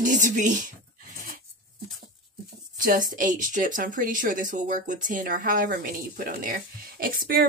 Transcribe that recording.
It to be just 8 strips. I'm pretty sure this will work with 10 or however many you put on there. Experiment.